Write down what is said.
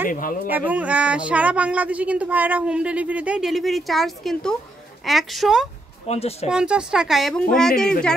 এবং সারা বাংলাদেশে কিন্তু ভাইয়েরা হোম ডেলিভারি দেয়। ডেলিভারি চার্জ কিন্তু 150 টাকা। এবং ভাইয়াদের যারা